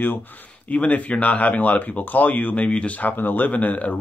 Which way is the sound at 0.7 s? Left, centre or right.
Left.